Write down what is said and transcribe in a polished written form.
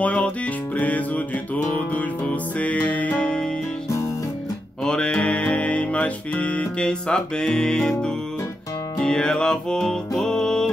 Ao desprezo de todos vocês. Porém, mas fiquem sabendo que ela voltou.